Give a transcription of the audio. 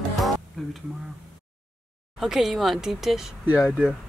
Maybe tomorrow. Okay, you want deep dish? Yeah, I do.